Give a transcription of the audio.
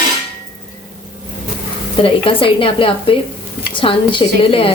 तर एका साईडने आपले आप्पे छान शेकलेले.